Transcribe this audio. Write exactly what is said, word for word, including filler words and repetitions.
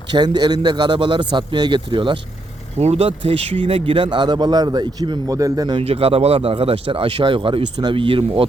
Kendi elindeki arabaları satmaya getiriyorlar. Hurda teşviğine giren arabalar da iki bin modelden önceki arabalar da arkadaşlar aşağı yukarı üstüne bir yirmi.